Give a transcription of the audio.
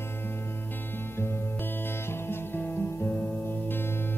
(no speech)